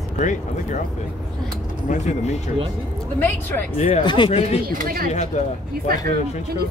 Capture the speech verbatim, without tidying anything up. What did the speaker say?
Great. I like your outfit. Reminds me of the Matrix. The Matrix. Yeah, Trinity. Oh my God. She had the black leather trench coat.